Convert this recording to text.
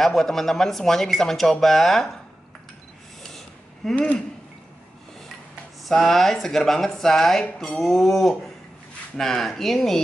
Buat teman-teman semuanya bisa mencoba. Say, segar banget, say. Tuh. Nah, ini.